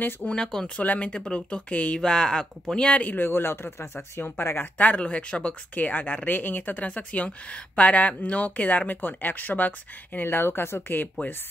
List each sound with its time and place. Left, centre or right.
0.2 s speech: centre
2.0 s speech: centre
3.2 s speech: left
4.7 s speech: left